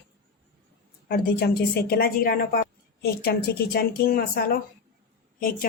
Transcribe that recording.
અડધી ચમચી શેકેલા જીરાનો પાવડર, 1 ચમચી કિચન કિંગ મસાલો, 1.